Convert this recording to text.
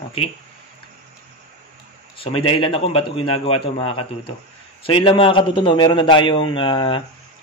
Okay? So may dahilan ako ba't ko ginagawa ito, mga katuto. So yun lang, mga katuto, no? Meron na tayong